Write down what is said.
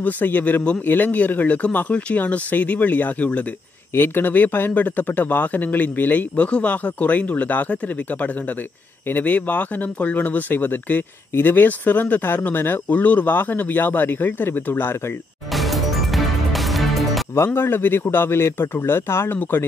செய்ய விரும்பும் இலங்கையர்களுக்கு மகிழ்ச்சியான செய்தி வெளியாகியுள்ளது. ஏற்கனவே பயன்படுத்தப்பட்ட வாகனங்களின் விலை வெகுவாக குறைந்துள்ளதாக தெரிவிக்கப்படுகின்றது. எனவே வாகனம் கொள்வனவு செய்வதற்கு இதுவே சிறந்த தருணம் என உள்ளூர் வாகன வியாபாரிகள் தெரிவித்துள்ளார்கள். வங்காள விரிகுடாவில் ஏற்பட்டுள்ள தாழமுக்க.